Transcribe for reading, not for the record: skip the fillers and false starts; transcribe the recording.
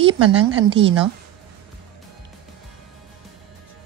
บมานั่งทันทีเนาะ